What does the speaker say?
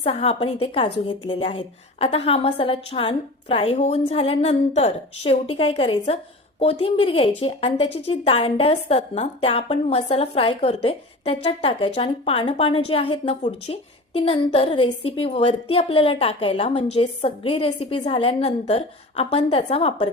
6 आपण इथे काजू घेतलेले आहेत. आता हा मसाला छान फ्राय होऊन झाल्यानंतर शेवटी काय करायचं, कोथिंबीर घ्यायची आणि त्याची जी दांड्या असतात ना त्या आपण मसाला फ्राय करतोय त्याच्यात टाकायच्या आणि पानं पानं जी आहेत ना पुढची ती नंतर रेसिपीवरती आपल्याला टाकायला, म्हणजे सगळी रेसिपी झाल्यानंतर आपण त्याचा वापर.